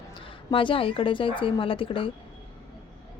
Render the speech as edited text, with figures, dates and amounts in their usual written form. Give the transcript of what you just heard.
माझ्या आईकडे जायचे, मला तिकडे.